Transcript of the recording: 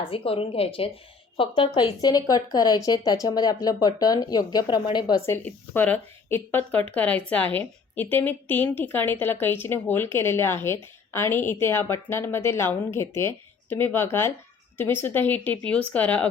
करून घ्यायचे. फक्त कैचीने कट करायचे, त्याच्यामध्ये आपलं बटन योग्य प्रमाणे बसेल इतपत कट करायचं आहे. इथे मी 3 ठिकाणी त्याला कैचीने होल केलेले आहेत आणि इथे ह्या बटनांमध्ये लावून घेते. तुम्ही बघाल, तुम्हीसुद्धा ही टिप यूज करा.